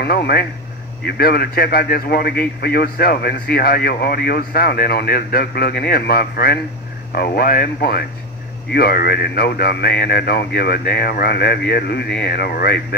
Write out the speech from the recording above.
Know, man. You be able to check out this Watergate for yourself and see how your audio sounding on this duck plugging in, my friend. Hawaiian Punch. You already know the man that don't give a damn round Lafayette, Louisiana. Right back.